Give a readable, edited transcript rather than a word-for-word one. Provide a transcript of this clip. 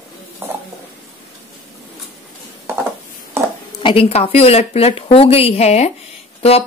I think काफी उलट पुलट हो गई है। तो अब